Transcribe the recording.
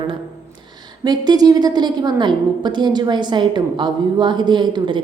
വ്യക്തിജീവിതത്തിലേക്ക് വന്നാൽ 35 വയസ്സായിട്ടും അവിവാഹിതയായി തുടരുകയാണ്.